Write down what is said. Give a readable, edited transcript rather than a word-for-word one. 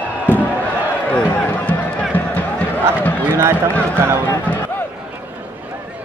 Uyu nahita amwirukana burundu.